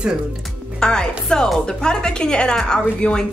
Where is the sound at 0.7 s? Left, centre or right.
Centre.